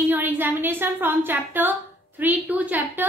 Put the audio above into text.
In your examination from chapter 3 to chapter